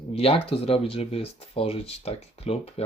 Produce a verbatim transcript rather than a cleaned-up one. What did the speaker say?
Jak to zrobić, żeby stworzyć taki klub?